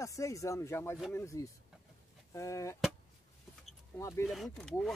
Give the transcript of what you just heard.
Há 6 anos já, mais ou menos isso. É uma abelha muito boa.